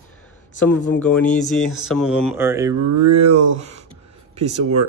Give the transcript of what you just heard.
Some of them going easy, some of them are a real piece of work.